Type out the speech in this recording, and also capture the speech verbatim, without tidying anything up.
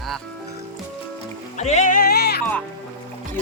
अरे.